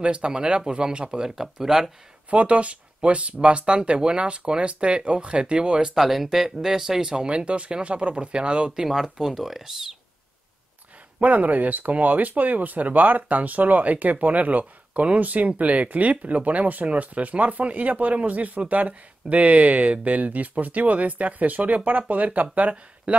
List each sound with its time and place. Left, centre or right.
0.0 s speech: right
1.3 s speech: centre
2.3 s speech: right
5.9 s speech: centre
7.1 s speech: right
8.7 s speech: centre
11.1 s speech: right